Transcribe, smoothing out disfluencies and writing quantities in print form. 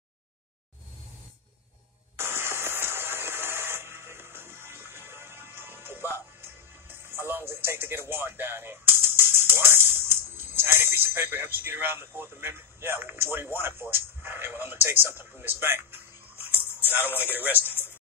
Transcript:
Hey, Bob, how long does it take to get a warrant down here? Warrant? Tiny piece of paper helps you get around the Fourth Amendment. Yeah, what do you want it for? Hey, well, I'm gonna take something from this bank, and I don't want to get arrested.